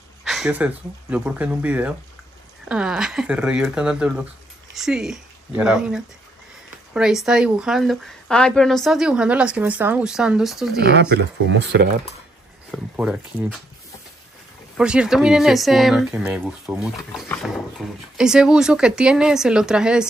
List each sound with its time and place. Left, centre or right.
0.2 s speech: centre
10.9 s speech: right
12.7 s speech: centre
14.8 s speech: centre